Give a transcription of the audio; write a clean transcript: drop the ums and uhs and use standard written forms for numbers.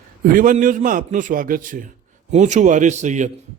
વીવન ન્યૂઝમાં આપનું સ્વાગત છે. હું છું વારિસ સૈયદ.